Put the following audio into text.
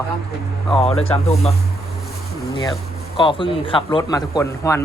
3 ทุ่ม อ๋อ เลิก 3 ทุ่มเนาะ เนี่ย ก็เพิ่งขับรถมาทุกคน ฮ้อน